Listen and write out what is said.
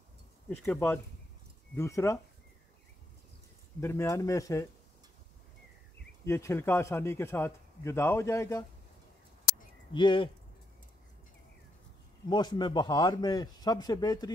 इसके बाद दूसरा, दरमियान में से ये छिलका आसानी के साथ जुदा हो जाएगा। ये मौसम बहार में सबसे बेहतरीन।